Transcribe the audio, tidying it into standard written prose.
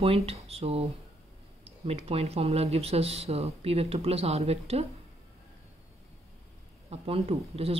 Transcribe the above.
Point. So midpoint formula gives us p vector plus r vector upon 2. This is